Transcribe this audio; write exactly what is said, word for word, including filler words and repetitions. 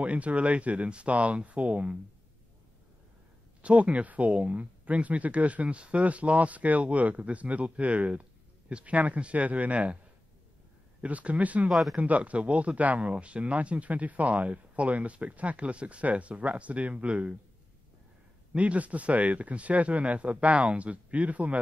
Interrelated in style and form. Talking of form brings me to Gershwin's first large-scale work of this middle period, his Piano Concerto in F. It was commissioned by the conductor Walter Damrosch in nineteen twenty-five, following the spectacular success of Rhapsody in Blue. Needless to say, the Concerto in F abounds with beautiful